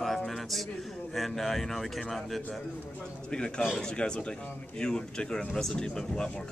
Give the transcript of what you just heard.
5 minutes, and we came out and did that. Speaking of confidence, you guys looked like you in particular and the rest of the team played with a lot more